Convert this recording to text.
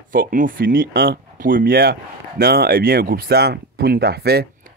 Fòk nou fini an premyè nan ebyen gwoup sa pou n ta fè.